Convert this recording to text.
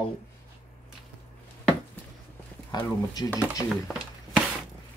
Hab lus mas tsw tsw tsw.